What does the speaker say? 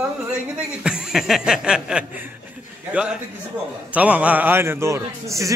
Rengi de gitti. Gerçi artık bizim onlar. Tamam ha, aynen doğru. Sizi